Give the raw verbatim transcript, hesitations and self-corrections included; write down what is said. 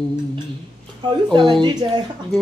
Oh, you sound like D J.